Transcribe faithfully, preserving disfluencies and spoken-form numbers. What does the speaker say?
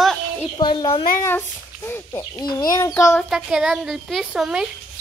Y por lo menos, y miren cómo está quedando el piso, miren.